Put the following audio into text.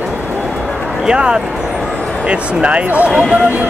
Yeah, it's nice. So overall, you